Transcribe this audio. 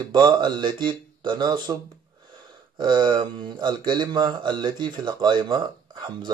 با التي تناسب الكلمة التي في القائمة. حمزة.